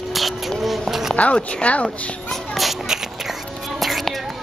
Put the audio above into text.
Ouch, ouch.